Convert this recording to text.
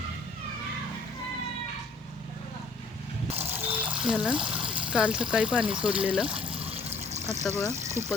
याला काल सकाळी पाणी सोडलेलं, आता बघा खूपच.